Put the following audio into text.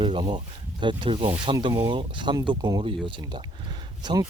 넘어 베틀봉, 삼두봉으로 이어진다.